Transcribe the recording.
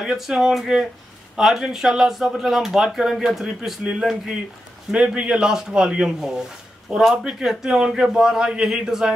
खैरियत से होंगे। आज इंशाअल्लाह हम बात करेंगे 3 पीस लीलन की, में भी ये लास्ट वॉल्यूम हो और आप भी कहते होंगे बारहा यही डिज़ाइन।